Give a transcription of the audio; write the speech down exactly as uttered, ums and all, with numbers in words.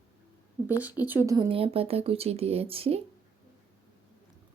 বেশ কিছু ধনিয়া পাতা কুচি দিয়েছি।